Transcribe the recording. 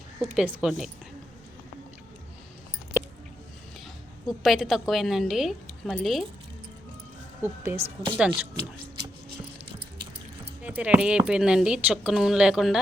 ఉప్పు వేసుకోండి. ఉప్పు అయితే తక్కువైందండి, మళ్ళీ ఉప్పు వేసుకుని దంచుకుందాం. అయితే రెడీ అయిపోయిందండి. చుక్క నూనె లేకుండా.